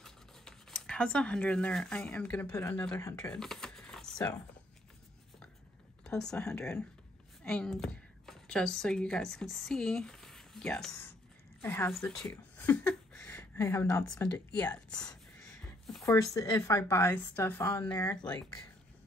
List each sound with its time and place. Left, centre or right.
0.0 s speech: centre
6.0 s speech: centre